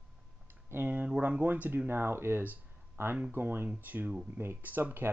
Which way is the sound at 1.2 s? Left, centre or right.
Right.